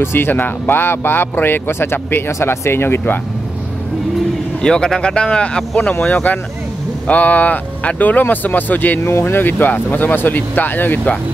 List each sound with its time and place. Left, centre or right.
0.0 s speech: left
4.6 s speech: centre
6.0 s speech: left
9.0 s speech: left